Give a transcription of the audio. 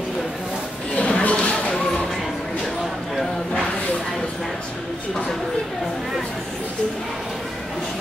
I worked for the Lion. Has rights to riches over.